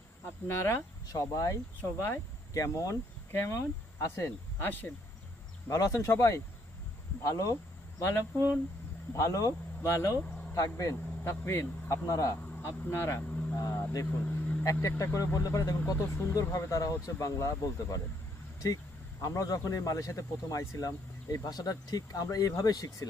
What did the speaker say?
আপনারা সবাই সবাই কেমন কেমন আছেন? আছেন? ভালো আছেন সবাই? ভালো। ভালো ফোন। ভালো। ভালো থাকবেন। থাকবেন। আপনারা। আপনারা। দেখুন, একটা একটা করে বলতে পারে, দেখুন কত সুন্দরভাবে তারা হচ্ছে বাংলা বলতে পারে। ঠিক আমরা যখন এই মালয়েশিয়াতে প্রথম আইছিলাম, এই ভাষাটা ঠিক আমরা এইভাবে শিখছিলাম।